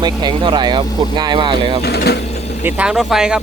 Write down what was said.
ไม่แข็งเท่าไหร่ครับ ขุดง่ายมากเลยครับ ติดทางรถไฟครับ